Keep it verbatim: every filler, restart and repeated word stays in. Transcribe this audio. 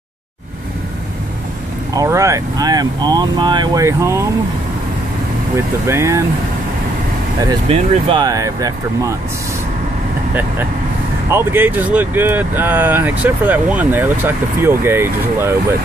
All right, I am on my way home with the van that has been revived after months. All the gauges look good, uh, except for that one there. Looks like the fuel gauge is low, but